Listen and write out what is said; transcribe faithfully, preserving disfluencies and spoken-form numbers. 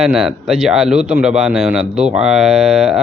না, তাজআলু তোমরা বানায় না, দুআ।